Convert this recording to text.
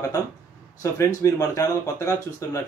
స్వాగతం. So friends, మీరు మన ఛానల్ కొత్తగా చూస్తున్నట్లయితే